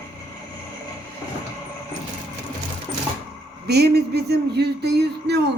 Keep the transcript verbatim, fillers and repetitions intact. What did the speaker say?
Biyemiz bizim yüzde yüz ne olmuş?